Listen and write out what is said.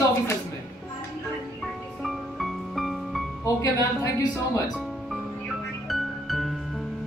Officers में। Okay ma'am, thank you so much.